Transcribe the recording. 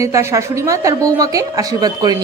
তার শাশুড়ি মা তার বৌমাকে আশীর্বাদ করে।